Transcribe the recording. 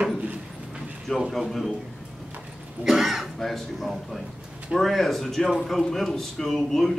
The Jellico Middle boys basketball team. Whereas the Jellico Middle School Blue